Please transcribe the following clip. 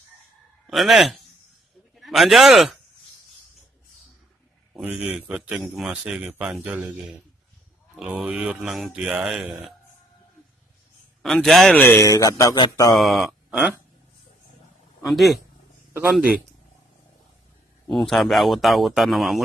Rene. Panjol. Iki kucing masih iki Panjol iki. Luyur nang diae. Nang diae le, ketok-ketok. Hah? Endi? Tekan ndi? Sampai awut-awutan namamu.